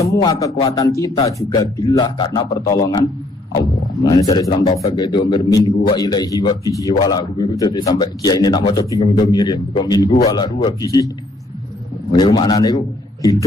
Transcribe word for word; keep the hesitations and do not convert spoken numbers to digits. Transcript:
Semua kekuatan kita juga billah karena pertolongan Allah. Makanya dari Islam Taufik itu domir minhu wa ilaihi wa bihi wa lahu. Jadi sampai kiai ini nak maca bingung domir ya, minhu wa lahu wa bihi. Ya maknane itu hidup.